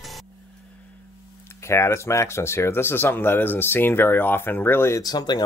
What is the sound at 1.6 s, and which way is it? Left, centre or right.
Speech, left.